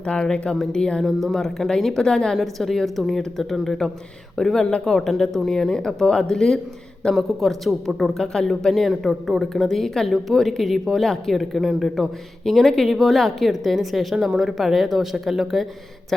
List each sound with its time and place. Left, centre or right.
0.0 s a woman's voice: left
1.0 s a woman's voice: centre
8.2 s a woman's voice: centre
8.7 s a woman's voice: centre
11.6 s a man's voice: centre
12.5 s a woman's voice: centre